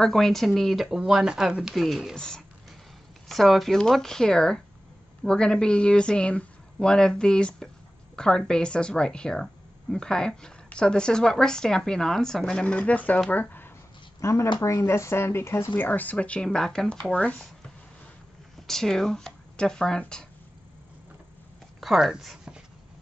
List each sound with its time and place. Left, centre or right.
0.0 s speech: centre
0.8 s speech: centre
2.1 s speech: centre
3.3 s speech: centre
3.9 s speech: centre
12.5 s speech: left
13.3 s speech: left
14.9 s speech: left
15.8 s speech: left
16.4 s speech: centre
17.1 s speech: left
18.7 s speech: centre
21.7 s speech: centre